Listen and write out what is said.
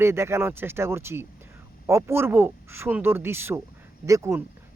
দেখানোর চেষ্টা করছি। অপূর্ব সুন্দর দৃশ্য দেখুন।